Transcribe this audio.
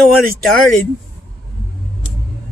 What it started.